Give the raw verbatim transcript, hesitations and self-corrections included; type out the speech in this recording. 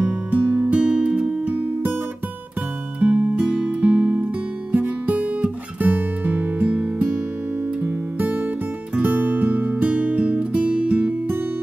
(no speech)